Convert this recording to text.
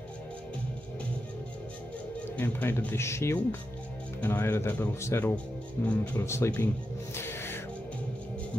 Hand painted the shield, and I added that little saddle, sort of sleeping.